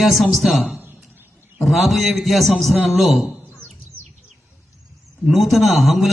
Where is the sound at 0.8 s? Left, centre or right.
Right.